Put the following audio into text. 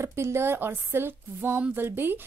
Caterpillar or silkworm will be